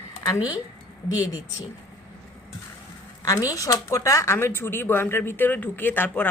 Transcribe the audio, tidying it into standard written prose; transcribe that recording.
আমি দিয়ে দিচ্ছি। আমি সবকটা আমের ঝুড়ি বয়ামটার ভিতরে ঢুকিয়ে তারপর।